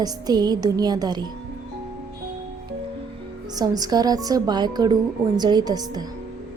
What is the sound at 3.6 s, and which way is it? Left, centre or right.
A woman's voice, centre.